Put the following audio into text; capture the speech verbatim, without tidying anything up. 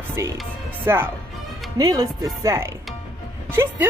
C's. So, needless to say, she's still